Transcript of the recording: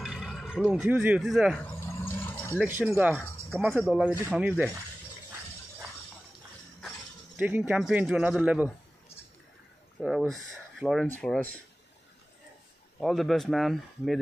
Palung thiujiu chiujiu election ga kamaksa daolakge chiu khang mibo de. Taking campaign to another level. So that was Florence for us. All the best, man. May the